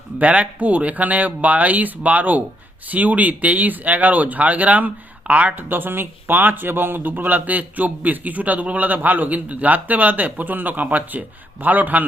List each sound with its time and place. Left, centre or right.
0.2 s speech: right